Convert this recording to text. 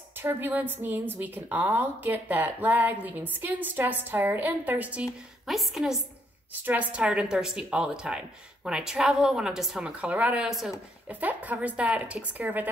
Turbulence means we can all get that lag, leaving skin stressed, tired, and thirsty. My skin is stressed, tired, and thirsty all the time. When I travel, when I'm just home in Colorado. So if that covers that, it takes care of it.